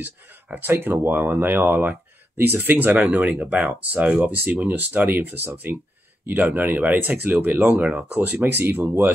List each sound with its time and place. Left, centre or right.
0.0 s speech: right